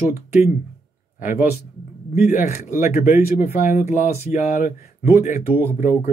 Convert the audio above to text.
Soort king. Hij was niet echt lekker bezig bij Feyenoord de laatste jaren. Nooit echt doorgebroken.